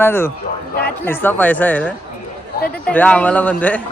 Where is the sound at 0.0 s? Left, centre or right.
Centre.